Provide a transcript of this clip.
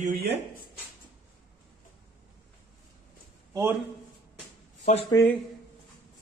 हुई है। और फर्श पे।